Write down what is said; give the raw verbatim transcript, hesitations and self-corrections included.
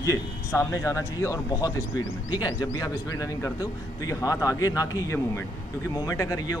ये सामने जाना चाहिए और बहुत स्पीड में, ठीक है। जब भी आप स्पीड रनिंग करते हो तो ये हाथ आगे, ना कि ये मूवमेंट, क्योंकि मूवमेंट अगर ये।